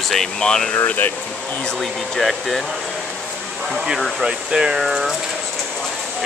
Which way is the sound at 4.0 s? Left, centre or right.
Centre.